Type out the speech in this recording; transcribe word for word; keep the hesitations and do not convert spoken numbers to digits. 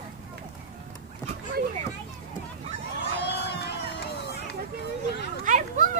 I.